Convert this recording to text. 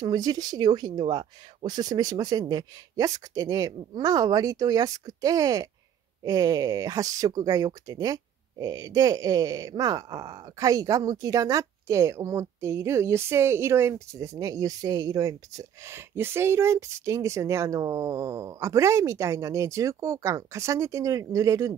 無印良品のはおすすめしませんね。安くてね、まあ割と安くて、発色が良くてね。で、まあ、絵画向きだなって思っている油性色鉛筆ですね。油性色鉛筆。油性色鉛筆っていいんですよね。油絵みたいなね、重厚感、重ねて塗れるん